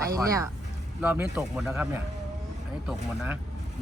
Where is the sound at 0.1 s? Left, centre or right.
Centre.